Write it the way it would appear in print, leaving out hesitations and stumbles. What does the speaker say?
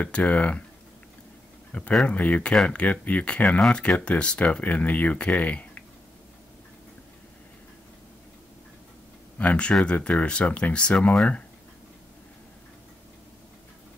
But apparently you cannot get this stuff in the UK. I'm sure that there is something similar.